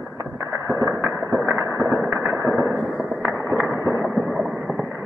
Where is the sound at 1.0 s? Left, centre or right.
Right.